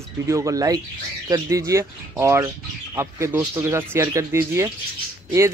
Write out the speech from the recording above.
Video को like कर दीजिए और आपके दोस्तों के साथ शेयर कर दीजिए। ये।